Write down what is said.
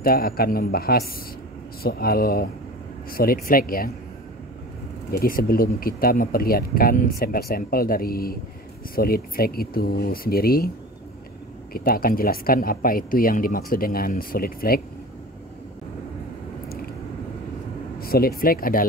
Kita akan membahas soal solid flake ya. Jadi sebelum kita memperlihatkan sampel-sampel dari solid flake itu sendiri, kita akan jelaskan apa itu yang dimaksud dengan solid flake. Solid flake adalah